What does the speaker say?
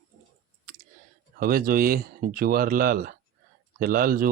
હવે જોઈએ જવાહરલાલ. લાલ.